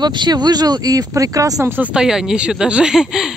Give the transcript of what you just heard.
Вообще выжил и в прекрасном состоянии еще даже.